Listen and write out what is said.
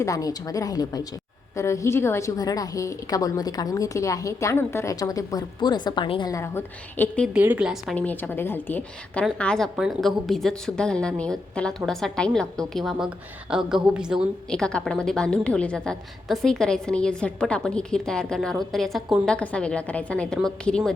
दाणे याच्यामध्ये राहिले पाहिजे. तर ही जी गव्हाची भरड आहे एका बाउलमध्ये काढून घेतलेली आहे. त्यानंतर याच्यामध्ये भरपूर असं पाणी घालणार आहोत. 1 ते 1.5 ग्लास पाणी मी याच्यामध्ये घालते आहे, कारण आज आपण गहू भिजतसुद्धा घालणार नाही आहोत. त्याला थोडासा टाईम लागतो किंवा मग गहू भिजवून एका कापडामध्ये बांधून ठेवले जातात. तसंही करायचं नाही आहे. झटपट आपण ही खीर तयार करणार आहोत. तर याचा कोंडा कसा वेगळा करायचा, नाहीतर मग खिरीमध्ये.